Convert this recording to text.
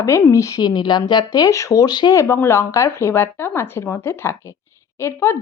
মিশিয়ে নিলাম যাতে সর্ষে এবং লঙ্কার ফ্লেভারটা মাছের মধ্যে থাকে। এরপর।